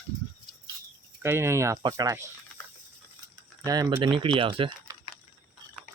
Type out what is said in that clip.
કંઈ નહીં, આ પકડાય ત્યાં એમ બધા નીકળી આવશે.